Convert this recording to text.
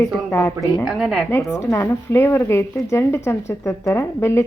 ಸೋನ್ ಪಪಡಿ അങ്ങനെ. ನೆಕ್ಸ್ಟ್ ನಾನು ಫ್ಲೇವರ್ಗೆ ಇತ್ತು 2 ಚಮಚ ತರ ಬೆಲ್ಲಿ.